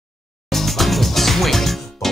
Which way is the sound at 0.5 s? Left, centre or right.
Centre.